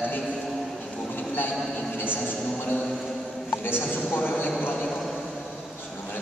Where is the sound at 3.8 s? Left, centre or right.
Left.